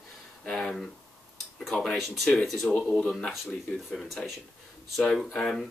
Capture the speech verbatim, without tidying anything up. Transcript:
um, carbonation to it is all, all done naturally through the fermentation. So um,